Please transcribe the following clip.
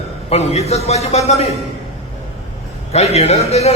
पण उगीच माझी बदनामी, काही घेणं देणं.